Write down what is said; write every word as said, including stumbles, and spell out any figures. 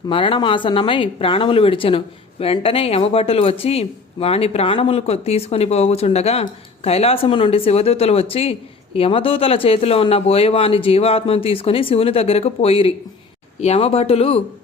మరణమాసన్నమై ప్రాణములు విడిచెను. వెంటనే యమభటులు వచ్చి వాని ప్రాణములు తీసుకొని పోవుచుండగా కైలాసము నుండి శివదూతలు వచ్చి యమదూతల చేతిలో ఉన్న బోయవాని జీవాత్మను తీసుకుని శివుని దగ్గరకు పోయిరి. యమభటులు.